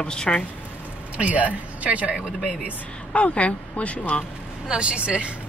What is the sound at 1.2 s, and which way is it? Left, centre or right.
Speech, right.